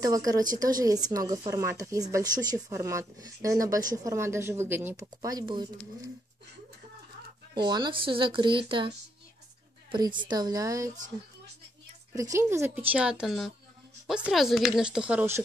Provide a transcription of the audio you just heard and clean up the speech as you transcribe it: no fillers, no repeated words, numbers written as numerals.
Этого, короче, тоже есть много форматов. Есть большущий формат. Наверное, большой формат даже выгоднее покупать будет. О, оно все закрыто. Представляете? Прикиньте, запечатано. Вот сразу видно, что хороший.